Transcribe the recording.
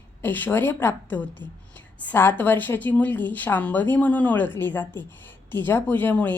ऐश्वर्य प्राप्त होते. 7 वर्षाची मुलगी शांभवी म्हणून ओळखली जाते. तिच्या पूजेमुळे.